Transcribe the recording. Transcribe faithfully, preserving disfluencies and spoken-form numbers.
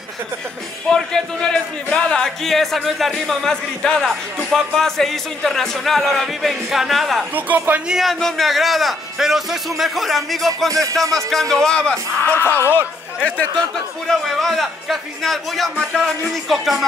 Porque tú no eres mi brada, aquí esa no es la rima más gritada. Tu papá se hizo internacional, ahora vive en Canadá. Tu compañía no me agrada, pero soy su mejor amigo cuando está mascando habas. Por favor, este tonto es pura huevada, que al final voy a matar a mi único camarada.